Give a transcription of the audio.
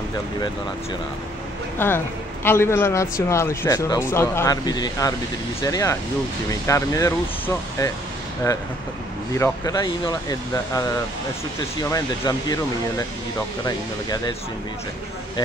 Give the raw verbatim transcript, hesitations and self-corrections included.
A livello nazionale. Ah, a livello nazionale ci sono certo, ha avuto stati arbitri, arbitri di Serie A, gli ultimi Carmine Russo e, eh, di Roccarainola e, eh, e successivamente Giampiero Miele di Roccarainola, che adesso invece è